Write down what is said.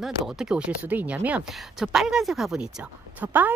또 어떻게 오실 수도 있냐면 저 빨간색 화분 있죠. 저